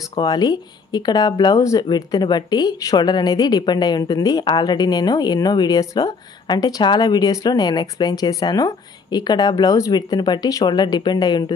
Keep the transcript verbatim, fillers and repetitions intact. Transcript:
చేసుకోవాలి. ఇక్కడ బ్లౌజ్ విడ్త్ని బట్టి షోల్డర్ అనేది డిపెండ్ అయి ఉంటుంది. ఆల్రెడీ నేను ఎన్నో వీడియోస్లో అంటే చాలా వీడియోస్లో నేను ఎక్స్ప్లెయిన్ చేశాను. ఇక్కడ బ్లౌజ్ విడ్త్ని బట్టి షోల్డర్ డిపెండ్ అయి ఉంటుంది.